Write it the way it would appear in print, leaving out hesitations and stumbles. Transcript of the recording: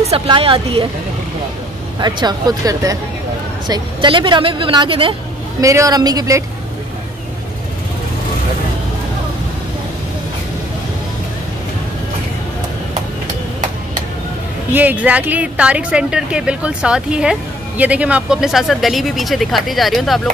Supply आती है? अच्छा, खुद करते हैं, सही। चलिए फिर हमें भी बना के दें, मेरे और अम्मी की प्लेट। ये एग्जैक्टली तारिक सेंटर के बिल्कुल साथ ही है। ये देखिए, मैं आपको अपने साथ साथ गली भी पीछे दिखाती जा रही हूँ, तो आप लोग।